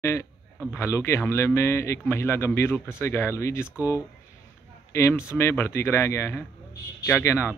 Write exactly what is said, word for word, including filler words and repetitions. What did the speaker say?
भालू के हमले में एक महिला गंभीर रूप से घायल हुई, जिसको एम्स में भर्ती कराया गया है। क्या कहना आप?